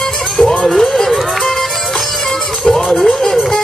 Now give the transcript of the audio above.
Oh yeah. Oh yeah.